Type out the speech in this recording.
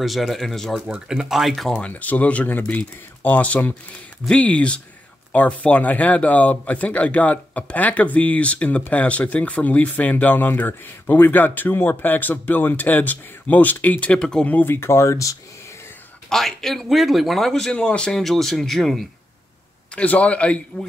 Frazetta and his artwork, an icon. So those are going to be awesome. These are fun. I had, I think I got a pack of these in the past, I think from Leaf Fan Down Under, but we've got two more packs of Bill and Ted's Most Atypical Movie Cards. And weirdly, when I was in Los Angeles in June,